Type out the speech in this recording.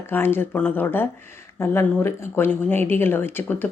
காஞ்சி போனதோட நல்லா கொஞ்சம் கொஞ்சம் இடிகளை வச்சு குத்து.